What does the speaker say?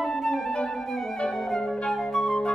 (no speech)